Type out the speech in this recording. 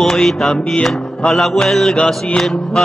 Voy también a la huelga 100.